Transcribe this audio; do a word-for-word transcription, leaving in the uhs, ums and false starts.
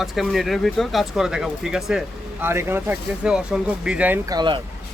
আজকে আমি নেটের ভিতর কাজ করে দেখাবো, ঠিক আছে? আর এখানে থাকতেছে অসংখ্য ডিজাইন, কালার।